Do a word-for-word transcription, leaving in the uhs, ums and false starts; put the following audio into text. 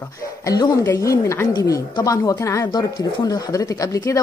قال لهم جايين من عند مين؟ طبعا هو كان عارف ضارب تليفون لحضرتك قبل كده.